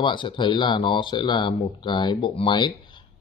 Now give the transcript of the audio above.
Các bạn sẽ thấy là nó sẽ là một cái bộ máy.